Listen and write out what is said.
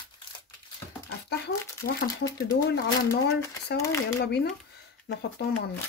افتحه وهنحط دول على النار سوا. يلا بينا نحطهم على النار.